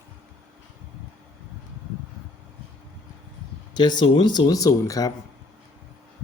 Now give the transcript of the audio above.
7000ครับ